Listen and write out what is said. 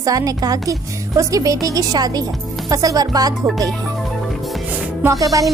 किसान ने कहा कि उसकी बेटी की शादी है, फसल बर्बाद हो गई है। मौके पर ही।